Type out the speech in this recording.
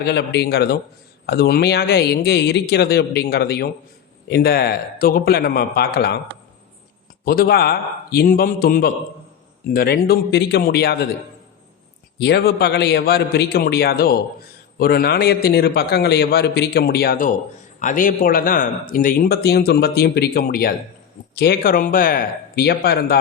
அப்படிங்கிறதும், அது உண்மையாக எங்கே இருக்கிறது அப்படிங்கிறதையும் இந்த தொகுப்பில் நம்ம பார்க்கலாம். பொதுவாக இன்பம் துன்பம் இந்த ரெண்டும் பிரிக்க முடியாதது. இரவு பகலை எவ்வாறு பிரிக்க முடியாதோ, ஒரு நாணயத்தின் இரு பக்கங்களை எவ்வாறு பிரிக்க முடியாதோ, அதே போல தான் இந்த இன்பத்தையும் துன்பத்தையும் பிரிக்க முடியாது. கேட்க ரொம்ப வியப்பாக இருந்தால்.